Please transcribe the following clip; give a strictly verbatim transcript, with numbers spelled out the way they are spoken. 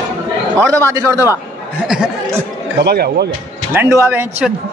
और दबा दे, और दबा। दबा क्या हुआ क्या? लंड हुआ बेंच।